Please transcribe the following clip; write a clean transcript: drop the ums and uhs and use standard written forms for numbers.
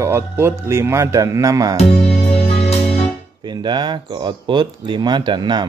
Ke output 5 dan 6 Mas. Pindah ke output 5 dan 6.